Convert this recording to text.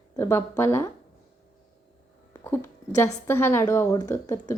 तर बाप्पाला खूप जास्त हा लाडू आवडतो, तर तुम्ही.